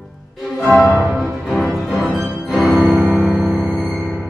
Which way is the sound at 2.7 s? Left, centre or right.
Centre.